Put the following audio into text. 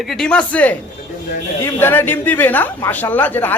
কি ডিম আছে? ডিম দেয় না, ডিম দিবে না মাশাল্লাহ। যেটা।